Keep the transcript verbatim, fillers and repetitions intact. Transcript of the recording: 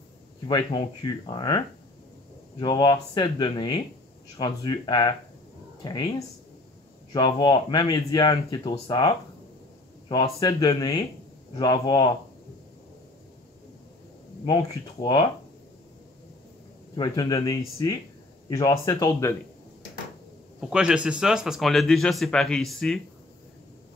Qui va être mon Q un. Je vais avoir cette donnée. Je suis rendu à quinze. Je vais avoir ma médiane qui est au centre. Je vais avoir cette donnée. Je vais avoir mon Q trois, qui va être une donnée ici. Et je vais avoir sept autres données. Pourquoi je sais ça? C'est parce qu'on l'a déjà séparé ici.